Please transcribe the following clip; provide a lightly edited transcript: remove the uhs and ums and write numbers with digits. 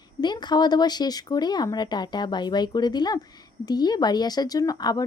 দেন খাওয়া দাওয়া শেষ করে আমরা tata bye bye করে দিলাম, দিয়ে বাড়ি আসার জন্য আবার।